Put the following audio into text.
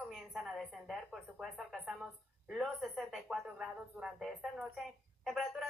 Comienzan a descender, por supuesto, alcanzamos los 64 grados durante esta noche. Temperatura.